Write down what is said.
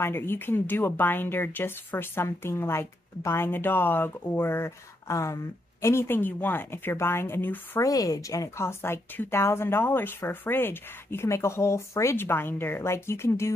You can do a binder just for something like buying a dog or anything you want. If you're buying a new fridge and it costs like $2,000 for a fridge, you can make a whole fridge binder. Like, you can do